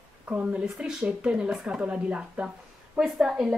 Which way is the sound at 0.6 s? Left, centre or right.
Centre.